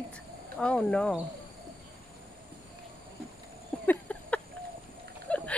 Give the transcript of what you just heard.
Oh no.